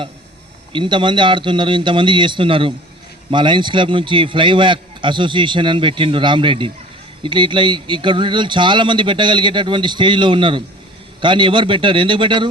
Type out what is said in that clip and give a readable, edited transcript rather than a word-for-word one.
ఇంతమంది ఆడుతున్నారు, ఇంతమంది చేస్తున్నారు. మా లయన్స్ క్లబ్ నుంచి fly walk association అని పెట్టిండు రామరెడ్డి. ఇట్లా ఇట్లా ఇక్కడ ఉండే చాలామంది పెట్టగలిగేటటువంటి స్టేజ్లో ఉన్నారు. కానీ ఎవరు పెట్టారు? ఎందుకు పెట్టారు?